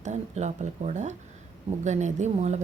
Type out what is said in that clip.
లోపల కూడా ముగ్గు అనేది మూల.